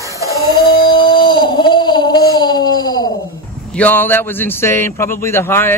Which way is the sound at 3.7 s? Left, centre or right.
Centre.